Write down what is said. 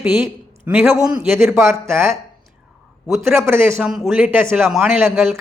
மிகவும் எதிர்பார்த்த உத்தரப்பிரதேசம் உள்ளிட்ட சில மாநிலங்கள்.